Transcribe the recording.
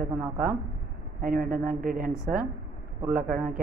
നോക്കാം. അതിന് വേണ്ടുന്ന ഇൻഗ്രീഡിയൻസ്: ഉരുളക്കിഴങ്ങ്.